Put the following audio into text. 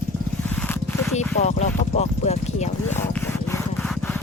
วิธีปอกเราก็ปอกเปลือกเขียวนี่ออกก่อนนะคะ